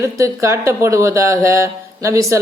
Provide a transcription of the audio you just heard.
எடுத்து காட்டப்படுவதாக நபி.